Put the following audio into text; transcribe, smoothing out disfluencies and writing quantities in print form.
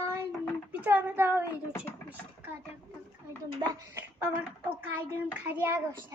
Bir tane daha video çekmiştik. Kaydıraktan kaydım ben. Baba o kaydığım kaydırağı göster.